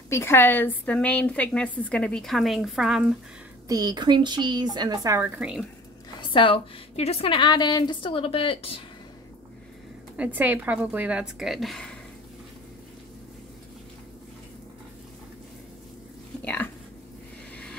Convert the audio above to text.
Because the main thickness is going to be coming from the cream cheese and the sour cream. So you're just going to add in just a little bit. I'd say probably that's good. Yeah.